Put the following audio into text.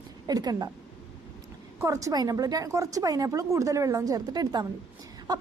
എടുക്കണ്ട. കുറച്ച് പൈനാപ്പിളും കൂടുതൽ വെള്ളവും ചേർത്തിട്ട് എടുത്താൽ മതി.